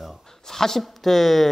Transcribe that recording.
40대.